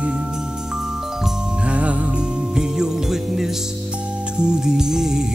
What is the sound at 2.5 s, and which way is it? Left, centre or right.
Music, centre.